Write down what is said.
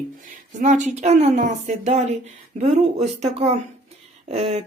Значить, ананаси. Далі беру ось така.